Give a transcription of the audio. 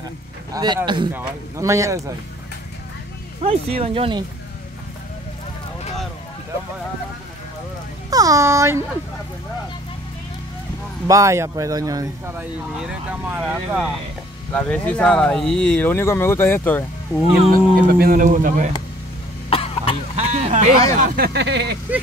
Mañana. Ay, sí, don Johnny. Ay. Vaya pues, don Johnny. Saraí, mire, camarada. La Bessie Saraí. Lo único que me gusta es esto, Y el Pepino le gusta, pues. Ay.